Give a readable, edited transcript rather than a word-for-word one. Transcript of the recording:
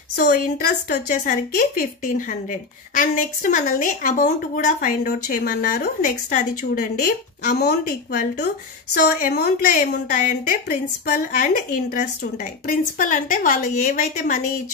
So interest వచ్చేసరికి 1500. And next మనల్ని amount కూడా ఫైండ్ అవుట్ చేయమన్నారు. నెక్స్ట్ అది చూడండి, amount equal to, so అమౌంట్లో ఏముంటాయంటే principal and interest ఉంటాయి. ప్రిన్సిపల్ అంటే వాళ్ళు ఏవైతే మనీ